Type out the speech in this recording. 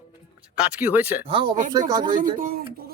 কাজ কি হয়েছে? হ্যাঁ, অবশ্যই কাজ হয়েছে।